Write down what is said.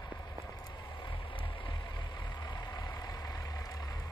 (no speech)